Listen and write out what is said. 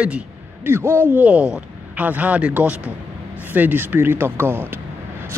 The whole world has heard the gospel, said the Spirit of God.